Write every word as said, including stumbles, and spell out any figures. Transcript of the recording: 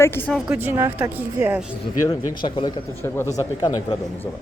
Kolejki są w godzinach takich, wiesz. Większa kolejka to dzisiaj była do zapiekanek w Radomiu, zobacz.